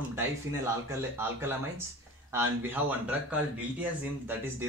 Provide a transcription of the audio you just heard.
Diphenyl alkylamines, and we have one drug called diltiazem that is